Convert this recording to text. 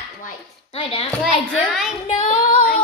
White. No, I don't. I do? No.